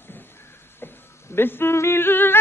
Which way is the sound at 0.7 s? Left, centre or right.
Left.